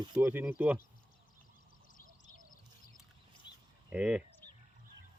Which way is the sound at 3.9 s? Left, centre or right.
Centre.